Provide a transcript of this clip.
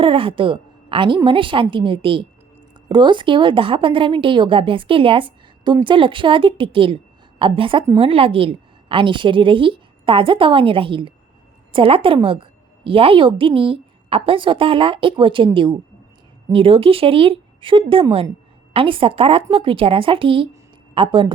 राहतं आणि मनशांती मिळते. रोज केवळ 10-15 मिनिटे योगाभ्यास केल्यास तुमचं लक्ष अधिक टिकेल, अभ्यासात मन लागेल आणि शरीरही ताजंतवाने राहील. चला तर मग या योगदिनी आपण स्वतःला एक वचन देऊ. निरोगी शरीर, शुद्ध मन आणि सकारात्मक विचारांसाठी आपण.